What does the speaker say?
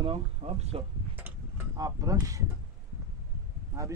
Não, ó pessoal. A prancha.